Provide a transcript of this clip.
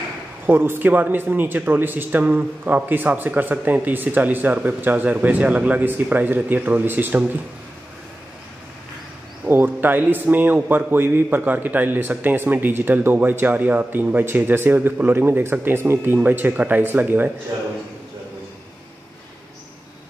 और उसके बाद में इसमें नीचे ट्रॉली सिस्टम आपके हिसाब से कर सकते हैं, 30 से 40 हज़ार रुपये, 50,000 रुपये से अलग अलग इसकी प्राइस रहती है ट्रॉली सिस्टम की। और टाइल इसमें ऊपर कोई भी प्रकार की टाइल ले सकते हैं, इसमें डिजिटल 2x4 या 3x6, जैसे अभी फ्लोरिंग में देख सकते हैं इसमें 3x6 का टाइल्स लगे हुए हैं।